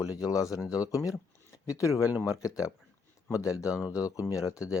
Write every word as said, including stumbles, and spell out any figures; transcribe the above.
Огляді лазерний далекомір від торгівельної марки ТЕП. Модель даного далекоміра Т Д.